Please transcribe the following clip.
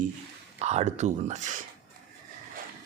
ఆడుతూ ఉన్నది.